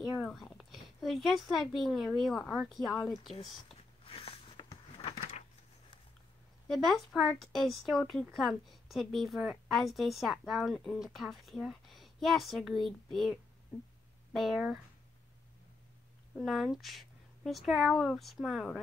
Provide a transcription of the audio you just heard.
arrowhead. It was just like being a real archaeologist. "The best part is still to come," said Beaver as they sat down in the cafeteria. "Yes," agreed Bear. Lunch. Mr. Owl smiled.